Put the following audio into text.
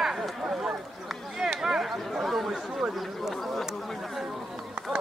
Потом еще один, и сразу вынесли.